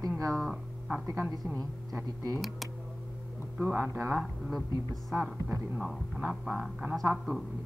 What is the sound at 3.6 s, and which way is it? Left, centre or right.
Speech, right.